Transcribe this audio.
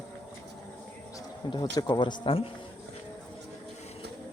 এটা হচ্ছে কবরস্থান।